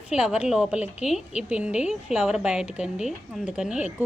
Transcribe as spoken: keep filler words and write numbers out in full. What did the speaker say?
Flower లోపలికి, ఈ పిండి ఫ్లవర్ బయటకండి. అందుకని ఎక్కువ.